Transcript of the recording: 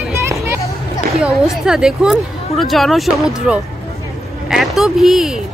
কি অবস্থা দেখুন, পুরো জনসমুদ্র, এত ভিড়।